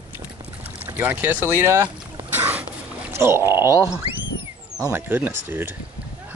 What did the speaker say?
You want to kiss Alita? Oh, oh my goodness, dude.